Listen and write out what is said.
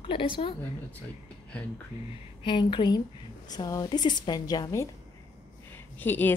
Chocolate as well? Yeah, it's like hand cream. Hand cream. So this is Benjamin. He